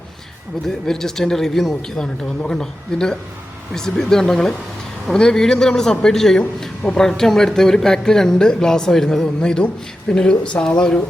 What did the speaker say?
അപ്പോൾ ഇത് ഇവർ ജസ്റ്റ് അതിന്റെ റിവ്യൂ നോക്കിയതാണ് കേട്ടോ. നോക്കണ്ടോ ഇതിന്റെ വിസിബിൾ ഇത് കണ്ടോ നിങ്ങൾ? അപ്പോൾ ഇതിന്റെ വീഡിയോ എന്തായാലും നമ്മൾ സെപ്പറേറ്റ് ചെയ്യും. അപ്പോൾ പ്രൊഡക്റ്റ് നമ്മളെടുത്ത് ഒരു പാക്കിൽ രണ്ട് ഗ്ലാസ്സാണ് വരുന്നത്. ഒന്ന് ഇതും പിന്നെ ഒരു സാധാ ഒരു